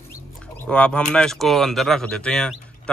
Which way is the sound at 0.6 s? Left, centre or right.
Centre.